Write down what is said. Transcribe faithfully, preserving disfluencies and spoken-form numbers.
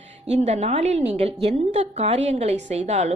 இந்த நாளில் நீங்கள் எந்த காரியங்களை செய்தாலும்.